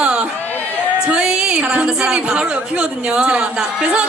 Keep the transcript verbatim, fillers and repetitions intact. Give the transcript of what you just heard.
저희 잘한다, 잘한다. 본집이 바로 옆이거든요. 잘한다. 그래서.